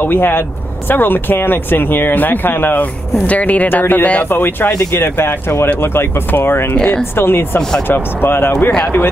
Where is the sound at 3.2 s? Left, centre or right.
Left.